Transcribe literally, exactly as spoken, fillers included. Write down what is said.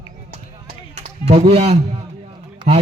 बघूया. हा.